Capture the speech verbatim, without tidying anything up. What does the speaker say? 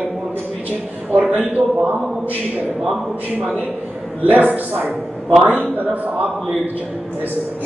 मोड़ के पीछे, और नहीं तो वाम कुक्षी करें। वाम कुक्षी माने लेफ्ट साइड, बाईं तरफ आप लेट जाएं ऐसे।